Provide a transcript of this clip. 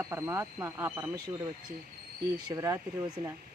పరమాత్మ ఆ పరమశివుడు వచ్చి ఈ శివరాత్రి రోజున.